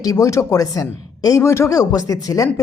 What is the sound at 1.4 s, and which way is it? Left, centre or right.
Speech, left.